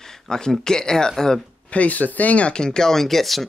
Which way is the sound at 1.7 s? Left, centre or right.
Left.